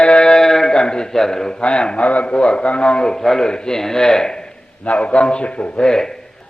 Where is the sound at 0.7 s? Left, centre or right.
Left.